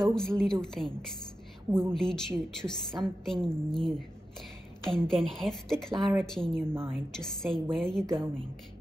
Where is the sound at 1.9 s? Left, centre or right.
Centre.